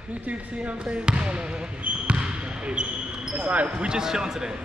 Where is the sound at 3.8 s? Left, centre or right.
Centre.